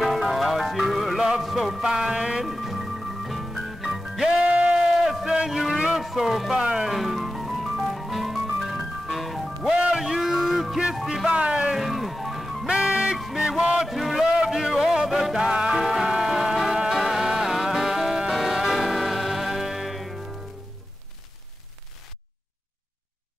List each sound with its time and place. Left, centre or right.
0.0 s music: centre
1.8 s music: centre
2.4 s music: centre
4.4 s music: right
5.2 s a sound: centre
5.9 s speech: centre
6.6 s music: centre
9.7 s music: centre
11.2 s music: right
11.7 s music: centre
12.6 s music: centre
13.8 s a sound: centre
14.2 s a sound: centre
14.8 s music: centre